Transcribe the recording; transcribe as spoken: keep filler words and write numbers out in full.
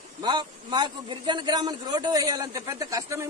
మా మాకు గిరిజన గ్రామానికి రోడ్డు వేయాలంటే పెద్ద కష్టమే.